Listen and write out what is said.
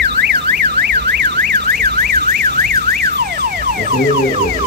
Oke.